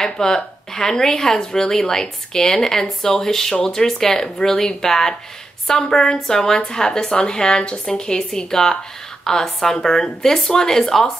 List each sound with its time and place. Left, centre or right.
0.0 s speech: centre